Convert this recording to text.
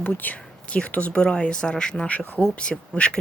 Ті, хто збирає зараз наших хлопців,